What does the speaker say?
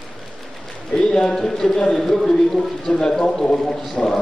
Et il y a un truc qui est bien, les blocs de béton qui tiennent la tente, heureusement qu'ils sont là.